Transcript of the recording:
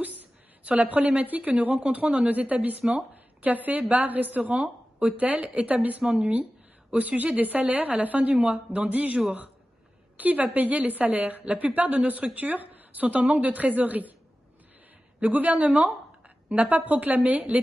Sur la problématique que nous rencontrons dans nos établissements, cafés, bars, restaurants, hôtels, établissements de nuit, au sujet des salaires à la fin du mois, dans 10 jours. Qui va payer les salaires? La plupart de nos structures sont en manque de trésorerie. Le gouvernement n'a pas proclamé